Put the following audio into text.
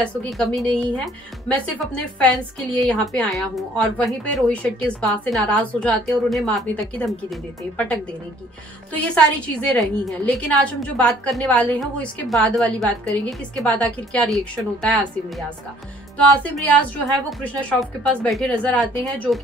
पैसों की कमी नहीं है, मैं सिर्फ अपने फैंस के लिए यहाँ पे आया हूँ। और वहीं पे रोहित शेट्टी इस बात से नाराज हो जाते हैं और उन्हें मारने तक की धमकी दे देते हैं, पटक देने की। तो ये सारी चीजें रही हैं। लेकिन आज हम जो बात करने वाले हैं वो इसके बाद वाली बात करेंगे कि इसके बाद आखिर क्या रिएक्शन होता है आसिम रियाज का। तो आसिम रियाज जो है वो कृष्णा श्रॉफ के पास बैठे नजर आते हैं, जो।